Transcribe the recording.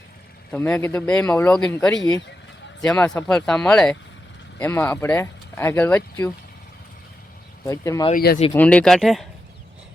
તો મેં કીધું બેમાં વ્લોગિંગ કરીએ, જેમાં સફળતા મળે એમાં આપણે આગળ વધશું. તો અત્યારમાં આવી જશે કુંડી કાંઠે.